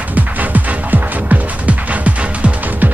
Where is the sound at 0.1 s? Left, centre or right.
Right.